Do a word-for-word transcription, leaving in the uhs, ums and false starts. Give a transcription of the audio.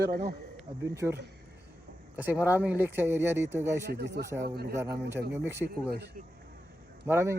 Ano, adventure. Kasi maraming lake sa area dito, guys, eh, dito sa lugar namin sa New Mexico, guys. Maraming.